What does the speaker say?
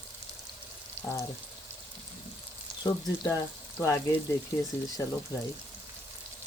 আর সবজিটা তো আগেই দেখিয়েছি, শ্যালো ফ্রাই।